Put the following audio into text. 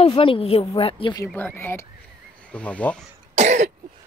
So funny with your burnt head. With my what?